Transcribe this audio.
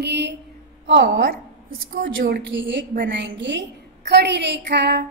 और उसको जोड़ के एक बनाएंगे खड़ी रेखा।